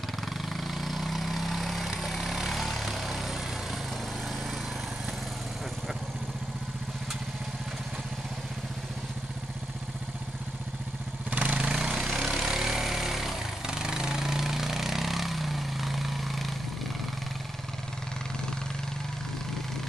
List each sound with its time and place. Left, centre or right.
0.5 s vehicle: centre
11.2 s vehicle: right
12.1 s vehicle: centre
13.7 s a sound: centre